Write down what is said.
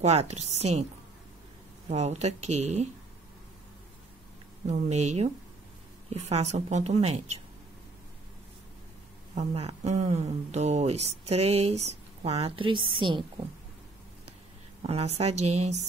4, 5. Volta aqui no meio e faça um ponto médio. Vamos lá, 1, 2, 3, 4 e 5. Uma laçadinha.